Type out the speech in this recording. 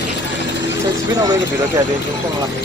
छिपिं नं वय्‌कः भिडियो कयादी ला?